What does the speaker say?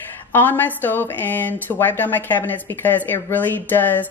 On my stove and to wipe down my cabinets because it really does.